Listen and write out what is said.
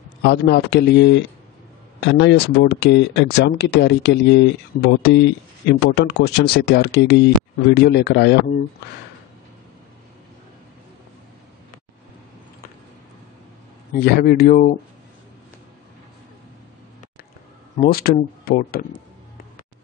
आज मैं आपके लिए NIOS board के एग्ज़ाम की तैयारी के लिए बहुत ही इम्पोर्टेंट क्वेश्चन से तैयार की गई वीडियो लेकर आया हूं। यह video most important.